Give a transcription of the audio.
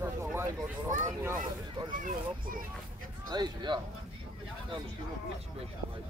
Deze, ja. Ja, misschien wel politiebusje geweest.